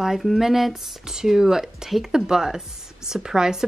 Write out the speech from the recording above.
5 minutes to take the bus. Surprise,